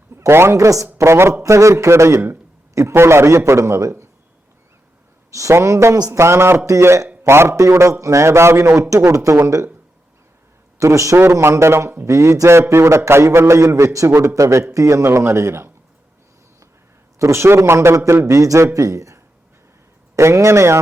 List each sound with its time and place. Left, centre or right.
0.2 s speech: right
0.5 s a man's voice: right
0.9 s a man's voice: right
5.3 s a man's voice: right
10.8 s a man's voice: right
17.2 s a man's voice: right